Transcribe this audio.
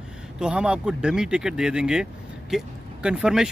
तो हम आपको डमी टिकट दे देंगे कि कंफर्मेशन।